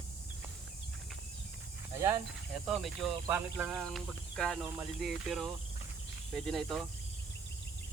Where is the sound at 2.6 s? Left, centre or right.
Centre.